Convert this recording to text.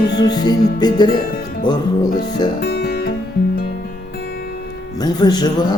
З усім підряд боролися. Ми виживали.